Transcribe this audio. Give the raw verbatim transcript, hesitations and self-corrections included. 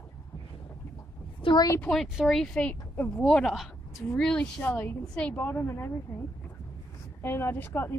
three point three feet of water. It's really shallow. You can see bottom and everything. And I just got this.